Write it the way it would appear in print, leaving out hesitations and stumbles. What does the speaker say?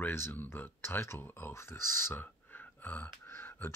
Phrase in the title of this.